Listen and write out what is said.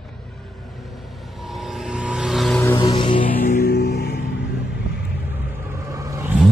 (no speech)